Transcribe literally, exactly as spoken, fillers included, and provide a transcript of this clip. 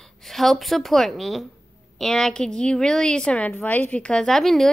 Help support me. And I could you really use some advice because I've been doing